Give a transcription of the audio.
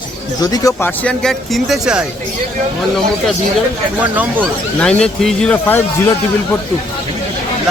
যদি কেউ Persian cat কিনতে চায়? আমার নম্বরটা দিয়ে দেন। তোমার নম্বর? 9830504442।